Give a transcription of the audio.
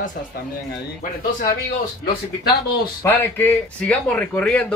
Casas también ahí. Bueno, entonces amigos, los invitamos para que sigamos recorriendo.